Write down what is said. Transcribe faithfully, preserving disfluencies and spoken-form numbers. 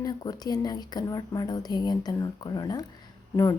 ಕುರ್ತಿಯನ್ನಾಗಿ convert ಮಾಡೋದು ಹೇಗೆ ಅಂತ ನೋಡ್ಕೊಳ್ಳೋಣ. ನೋಡಿ.